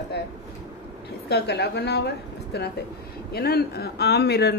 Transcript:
है। इसका गला बना हुआ है इस तरह से, ये ना आम मिरर।